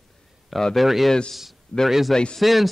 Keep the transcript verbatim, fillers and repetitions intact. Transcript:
Uh, there is, there is a sin.